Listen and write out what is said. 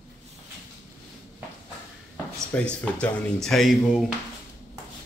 Space for a dining table.